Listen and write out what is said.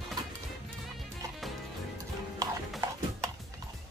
(no speech)